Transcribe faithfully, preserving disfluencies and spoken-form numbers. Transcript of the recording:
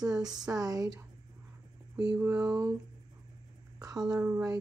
The side, we will color right.